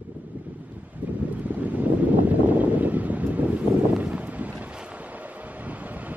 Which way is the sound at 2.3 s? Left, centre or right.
Right.